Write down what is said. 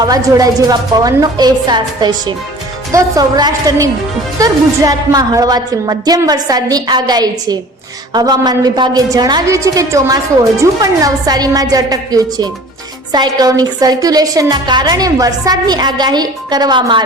વાવાઝોડા જેવા પવનનો અહેસાસ થશે. તો સૌરાષ્ટ્ર અને ઉત્તર ગુજરાતમાં હળવાથી મધ્યમ વરસાદની આગાહી છે. હવામાન વિભાગે જણાવ્યું છે કે ચોમાસું હજુ પણ નવસારીમાં જ અટક્યું છે. સાયક્લોનિક સર્ક્યુલેશનના કારણે વરસાદની આગાહી કરવામાં.